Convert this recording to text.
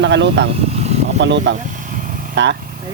Nakalutang. Nakapalutang. Ha?